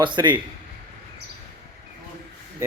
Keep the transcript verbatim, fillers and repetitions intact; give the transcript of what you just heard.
Shri.